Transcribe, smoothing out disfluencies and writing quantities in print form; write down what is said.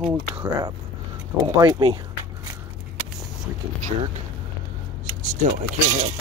Holy crap. Don't bite me. Freaking jerk. Sit still. I can't have.